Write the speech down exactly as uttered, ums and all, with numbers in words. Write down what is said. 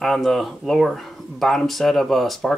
On the lower bottom set of uh, spark.